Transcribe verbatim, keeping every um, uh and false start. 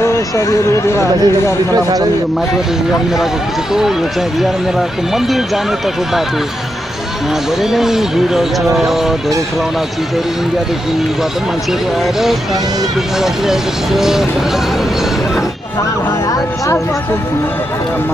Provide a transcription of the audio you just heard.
साथीहरू, यति बेला हामी रिहार मेलामा छौँ। यो माथिबाट रिहार मेलाको खिचेको, यो चाहिँ रिहार मेलाको मन्दिर जाने तर्फ बाटो। यहाँ धेरै नै भिडहरू छ, धेरै खेलाउना चिजहरू इन्डियादेखिबाट मान्छेहरू आएर सामानहरू बेच्न राखिरहेको छ।